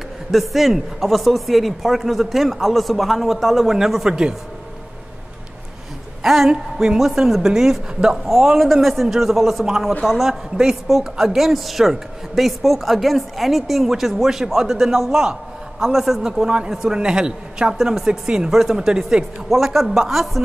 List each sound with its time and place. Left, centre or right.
0.3 s a woman's voice: centre
6.2 s a woman's voice: centre